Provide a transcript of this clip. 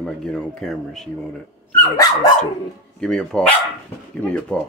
I get on camera, she want to get on camera too. Give me a paw. Give me your paw.